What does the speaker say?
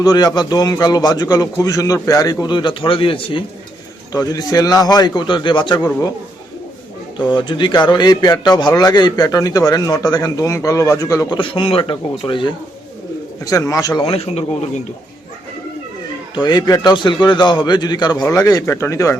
কবুতরই আপনার দম কালো, বাজু কালো, খুবই সুন্দর পেয়ার। এই কবুতরটা ধরে দিয়েছি, তো যদি সেল না হয় এই কবুতর দিয়ে বাচ্চা করব। তো যদি কারো এই পেয়ারটাও ভালো লাগে এই পেয়ারটাও নিতে পারেন। নটটা দেখেন দম কালো, বাজু কালো, কত সুন্দর একটা কবুতর, এই যে দেখছেন মাশাআল্লাহ অনেক সুন্দর কবুতর কিন্তু। তো এই পেয়ারটাও সেল করে দেওয়া হবে, যদি কারো ভালো লাগে এই পেয়ারটাও নিতে পারেন।